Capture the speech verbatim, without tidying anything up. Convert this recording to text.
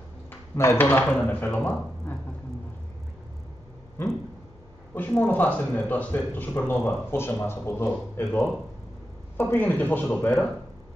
Να εδώ να έχω ένα νεφέλωμα. Ναι, θα κάνουμε. Μ; Όχι μόνο θα έστελνε το, αστε... το supernova φως εμάς από εδώ, εδώ, θα πήγαινε και φως εδώ πέρα.